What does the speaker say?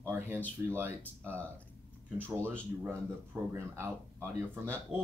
Our HandsFreeLite controllers, you run the program out audio from that,